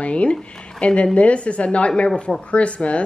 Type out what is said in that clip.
And then this is A Nightmare Before Christmas.